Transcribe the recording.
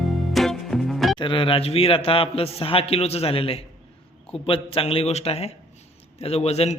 तर राजवीर आता आपलं 6 किलोचं झालेलं आहे. खूपच चांगली गोष्ट आहे. त्याचं वजन.